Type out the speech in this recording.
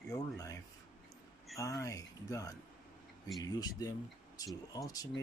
Your life, I, God, will use them to ultimate.